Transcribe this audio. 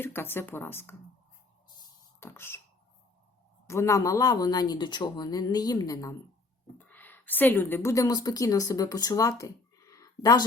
Це поразка. Так що вона мала, вона ні до чого, ні їм, ні нам. Все, люди, будемо спокійно себе почувати. Даже